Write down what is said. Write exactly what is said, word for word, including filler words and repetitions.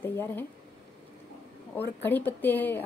तैयार है। और कढ़ी पत्ते।